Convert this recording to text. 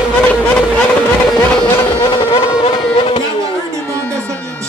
You have a rhythm on this name.